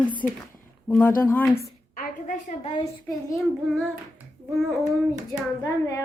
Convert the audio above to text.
Hangisi? Bunlardan hangisi? Arkadaşlar, ben şüpheliyim, bunu olmayacağından veya.